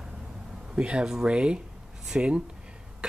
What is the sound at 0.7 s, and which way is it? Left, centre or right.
Speech, centre.